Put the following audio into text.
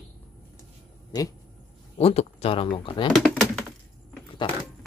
Nih, untuk cara bongkarnya kita